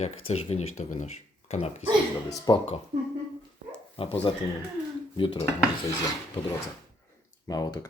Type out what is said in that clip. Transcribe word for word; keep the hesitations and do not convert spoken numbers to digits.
Jak chcesz wynieść, to wynoś. Kanapki sobie zrobię. Spoko. A poza tym jutro może coś zjem po drodze. Mało to.